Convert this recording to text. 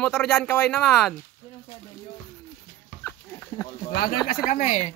Motor dyan, kaway naman. Vlogger kasi kami.